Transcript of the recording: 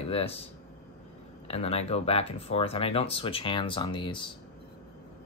This, and then I go back and forth, and I don't switch hands on these.